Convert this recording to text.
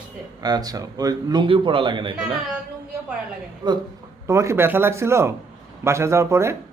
আচ্ছা, ওই লুঙ্গিও পরা লাগে নাই তো? না? না, লুঙ্গিও পরা লাগে না। তোমার কি ব্যথা লাগছিল বাসায় যাওয়ার পরে?